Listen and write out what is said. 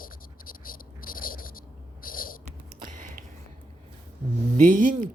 Neyin